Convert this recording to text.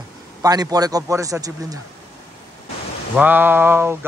पानी परेको परेछ, चिप्लिन्छ। वाउ।